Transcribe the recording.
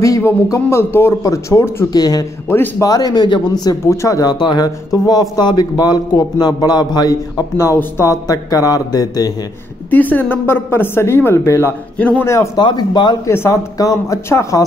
भी वो मुकम्मल तौर पर छोड़ चुके हैं और इस बारे में जब उनसे पूछा जाता है तो वो आफ्ताब इकबाल को अपना बड़ा भाई, अपना उस्ताद तक करार देते हैं। तीसरे नंबर पर सलीम अलबेला, जिन्होंने आफ्ताब इकबाल के साथ काम अच्छा खासा।